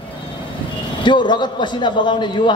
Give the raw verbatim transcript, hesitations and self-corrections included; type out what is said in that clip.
त्यो रगत पसिना बगाउने युवा।